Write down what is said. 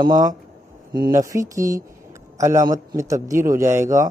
जमा नफ़ी की अलामत में तब्दील हो जाएगा।